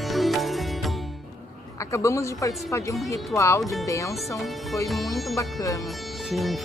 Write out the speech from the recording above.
Acabamos de participar de um ritual de bênção, foi muito bacana. Sim,